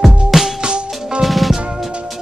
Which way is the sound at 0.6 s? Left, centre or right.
Right.